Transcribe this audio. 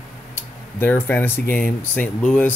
Their fantasy game, St. Louis.